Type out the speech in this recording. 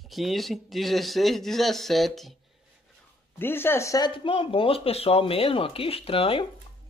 15, 16, 17. 17 bombons, pessoal, mesmo. Que estranho.